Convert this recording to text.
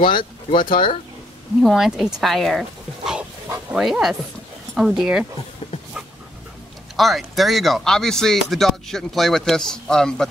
Want it? You want a tire? You want a tire? Well, yes. Oh dear. All right, there you go. Obviously, the dog shouldn't play with this, but